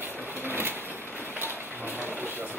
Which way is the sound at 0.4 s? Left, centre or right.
Right.